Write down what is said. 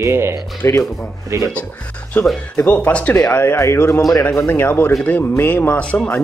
Radio பக்கம். Radio பக்கம். Super. இப்போ first day I do remember, எனக்கு வந்து ஞாபகம் இருக்குது, மே மாதம்.